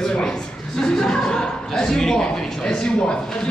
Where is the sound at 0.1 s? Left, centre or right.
Centre.